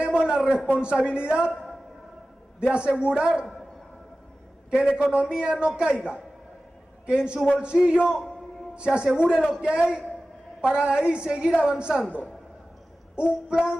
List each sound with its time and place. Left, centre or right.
0.0 s a man's voice: centre
4.9 s a woman's voice: right
9.6 s child singing: centre
10.6 s a woman's voice: centre
13.1 s child singing: centre